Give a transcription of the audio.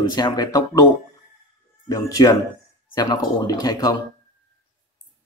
Xem cái tốc độ đường truyền xem nó có ổn định hay không.